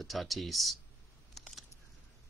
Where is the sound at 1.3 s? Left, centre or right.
Centre.